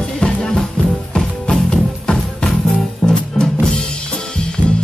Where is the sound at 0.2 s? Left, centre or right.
Left.